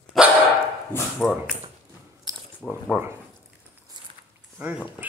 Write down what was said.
Bora. Bora, bora. Aí, rapaz.